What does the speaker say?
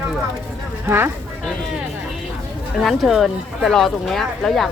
ฮะ งั้นเชิญจะรอตรงเนี้ยแล้วอยาก